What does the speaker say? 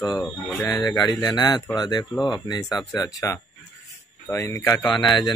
तो बोले हैं ये गाड़ी लेना है, थोड़ा देख लो अपने हिसाब से अच्छा। तो इनका कहना है जो।